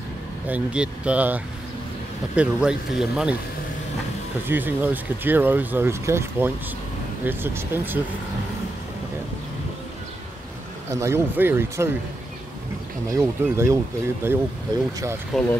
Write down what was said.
and get a better rate for your money, because using those cajeros, those cash points, it's expensive. Yeah. And they all vary too, and they all do. They all charge quite a lot.